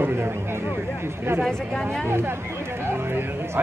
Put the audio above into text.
Over there, Mahoney, but you just made it. Is Isaac gone yet?